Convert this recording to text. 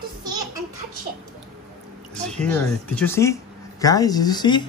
To see it and touch it. It's here. Did you see? Guys, did you see?